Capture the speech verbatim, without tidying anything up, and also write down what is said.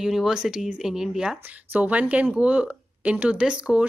Universities in India. So one can go into this course.